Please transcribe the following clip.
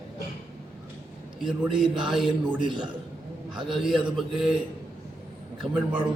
ಈಗ ನೋಡಿ, ನಾ ಏನು ನೋಡಿಲ್ಲ, ಹಾಗಾಗಿ ಅದ್ರ ಬಗ್ಗೆ ಕಮೆಂಟ್ ಮಾಡೋದು.